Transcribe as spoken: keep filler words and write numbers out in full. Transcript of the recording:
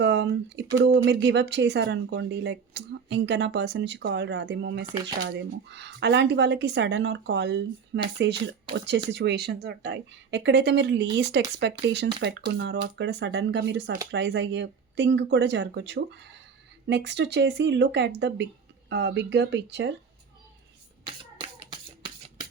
ఇప్పుడు మీరు give up చేశారనుకోండి, లైక్ ఇంకా నా పర్సన్ నుంచి కాల్ రాదేమో, మెసేజ్ రాదేమో, అలాంటి వాళ్ళకి sudden are call, message వచ్చే సిచ్యువేషన్స్ ఉంటాయి. ఎక్కడైతే మీరు లీస్ట్ ఎక్స్పెక్టేషన్స్ పెట్టుకున్నారో అక్కడ సడన్గా మీరు సర్ప్రైజ్ అయ్యే థింగ్ కూడా జరగచ్చు. నెక్స్ట్ వచ్చేసి look at the big bigger picture.